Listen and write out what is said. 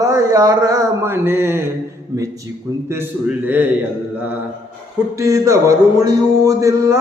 ಯಾರ ಮನೆ ಮೆಚ್ಚಿ ಕುಂತೆ ಸುಳ್ಳೇ ಅಲ್ಲ. ಹುಟ್ಟಿದವರು ಉಳಿಯುವುದಿಲ್ಲ.